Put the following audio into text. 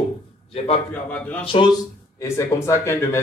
J'ai pas pu avoir grand-chose. Et c'est comme ça qu'un de mes